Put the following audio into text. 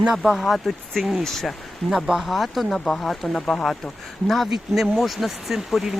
Набагато цінніше, набагато, набагато, набагато. Навіть не можна з цим порівняти.